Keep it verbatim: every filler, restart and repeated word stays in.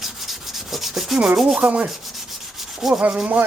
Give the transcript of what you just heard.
От такими рухами, кого немає.